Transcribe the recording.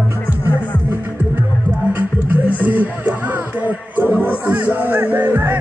Como tú sabes.